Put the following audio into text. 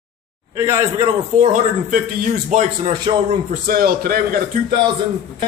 Hey guys, we got over 450 used bikes in our showroom for sale. Today we got a 2010